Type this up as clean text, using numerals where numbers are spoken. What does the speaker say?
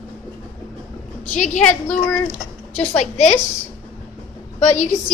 Jighead lure, just like this. But you can see